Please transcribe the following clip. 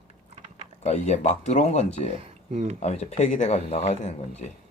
그러니까 이게 막 들어온 건지 아니면 이제 폐기돼가지고 나가야 되는 건지.